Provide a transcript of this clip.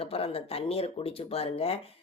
அப்புறம் அந்த தண்ணீரை குடிச்சு பாருங்க.